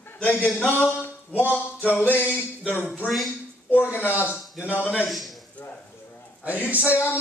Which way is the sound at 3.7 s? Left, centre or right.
Left.